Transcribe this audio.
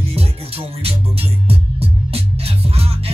Niggas gon' remember me.